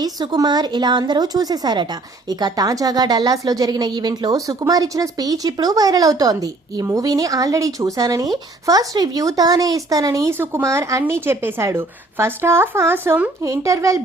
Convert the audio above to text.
సుకుమార్ ఇలా అందరూ చూసేశారట. ఇక తాజాగా డల్లాస్ లో జరిగిన ఈవెంట్ లో సుకుమార్ ఇచ్చిన స్పీచ్ ఇప్పుడు వైరల్ అవుతోంది. ఈ మూవీని ఆల్రెడీ చూశానని, ఫస్ట్ రివ్యూ తానే ఇస్తానని సుకుమార్ అన్నీ చెప్పేశాడు. First half awesome, interval.